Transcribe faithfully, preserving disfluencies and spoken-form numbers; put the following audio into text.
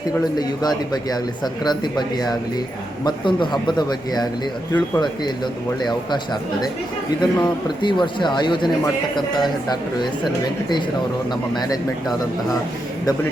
ಇಲ್ಲಿ ಯುಗಾದಿ ಬಗ್ಗೆ ಆಗಲಿ, ಸಂಕ್ರಾಂತಿ ಬಗ್ಗೆ ಆಗಲಿ, ಮತ್ತೊಂದು ಹಬ್ಬದ ಬಗ್ಗೆ ಆಗಲಿ ತಿಳ್ಕೊಳ್ಳೋಕ್ಕೆ ಇಲ್ಲೊಂದು ಒಳ್ಳೆಯ ಅವಕಾಶ ಆಗ್ತದೆ. ಇದನ್ನು ಪ್ರತಿ ವರ್ಷ ಆಯೋಜನೆ ಮಾಡ್ತಕ್ಕಂಥ doctor S N ವೆಂಕಟೇಶನವರು, ನಮ್ಮ ಮ್ಯಾನೇಜ್ಮೆಂಟ್ ಆದಂತಹ ಡಬ್ಲ್ಯೂ.